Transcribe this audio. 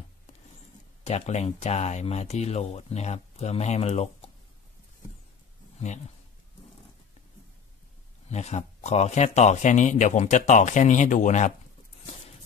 จากแหล่งจ่ายมาที่โหลดนะครับ เพื่อไม่ให้มันรก เนี่ย นะครับ ขอแค่ต่อแค่นี้ เดี๋ยวผมจะต่อแค่นี้ให้ดูนะครับ